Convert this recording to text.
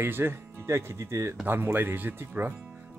Ahise, etia kheti te dhan molai thakise thik pra.